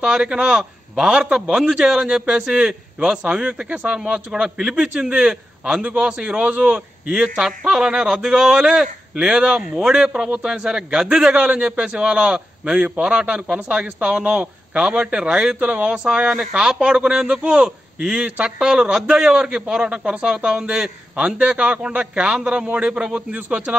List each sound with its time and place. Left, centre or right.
0.0 s a man's voice: centre
5.8 s a man's voice: right
9.3 s a man's voice: right
9.8 s a man's voice: centre
11.3 s a man's voice: right
15.9 s a man's voice: centre